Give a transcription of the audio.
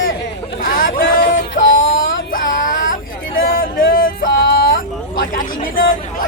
ครับหนึ่งสองสามอีกทีหนึ่งหนึ่งสองกอดกันอีกนิดนึง。